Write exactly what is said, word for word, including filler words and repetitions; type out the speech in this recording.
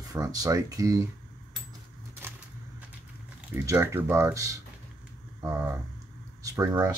Front sight key, the ejector box, uh, spring rest.